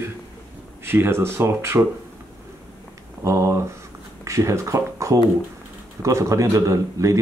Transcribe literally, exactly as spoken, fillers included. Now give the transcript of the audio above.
She has a sore throat or she has caught cold, because according to the lady.